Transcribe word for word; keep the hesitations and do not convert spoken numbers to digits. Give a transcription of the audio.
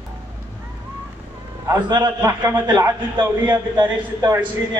أصدرت محكمة العدل الدولية بتاريخ ستة وعشرين.